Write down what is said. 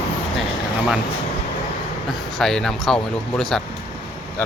นี่ถังน้ำมัน ใครนำเข้าไม่รู้บริษัท